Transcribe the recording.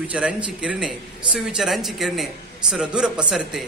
सुविचारांची किरणे, सुविचारांची किरणे सर्वदूर पसरते.